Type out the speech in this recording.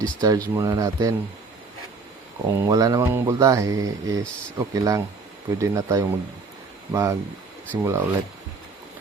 Discharge muna natin. Kung wala namang voltahe is okay lang. Pwede na tayong magsimula ulit.